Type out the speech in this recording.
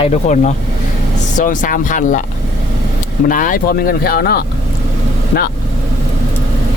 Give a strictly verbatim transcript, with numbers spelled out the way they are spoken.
ทุกคนเนาะ สองสามพันละ มันนายพอมีเงินใครเอาเนาะ เนาะ.